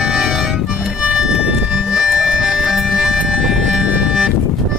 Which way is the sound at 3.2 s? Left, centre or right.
Centre.